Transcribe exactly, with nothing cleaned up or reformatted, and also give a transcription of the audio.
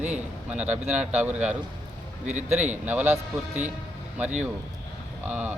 మన రవీంద్రనాథ్ ఠాగూర్ గారు. వీరిద్దరి నవలా స్ఫూర్తి మరియు.